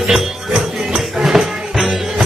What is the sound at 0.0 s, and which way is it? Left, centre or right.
Music, right.